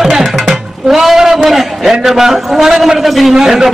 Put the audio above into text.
ஓவரா போற. என்னம்மா? உனக்கு மட்டும் தான் தெரியுமா? எங்க?